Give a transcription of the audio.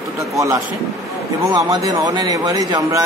call আসে এবং আমাদের on an average আমরা